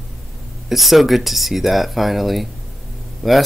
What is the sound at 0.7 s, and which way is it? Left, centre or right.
Speech, centre.